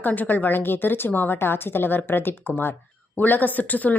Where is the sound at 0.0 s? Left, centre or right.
Left.